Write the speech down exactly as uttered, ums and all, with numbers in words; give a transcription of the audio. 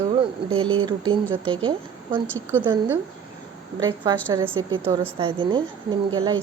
Daily routine ಜೊತೆಗೆ ಒಂದು ಚಿಕ್ಕದೊಂದು breakfast recipe ತೋರಿಸ್ತಾ ಇದ್ದೀನಿ ನಿಮಗೆಲ್ಲ.